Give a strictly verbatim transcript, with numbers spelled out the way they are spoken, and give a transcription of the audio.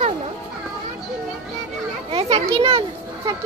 え、さっきのさっき。